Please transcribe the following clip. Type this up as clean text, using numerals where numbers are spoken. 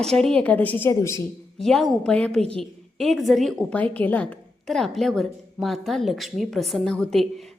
आषाढी एकादशीच्या दिवशी या उपायापैकी एक जरी उपाय केलात तर आपल्यावर माता लक्ष्मी प्रसन्न होते.